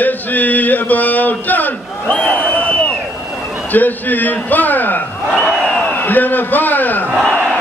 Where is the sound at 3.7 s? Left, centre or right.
Left.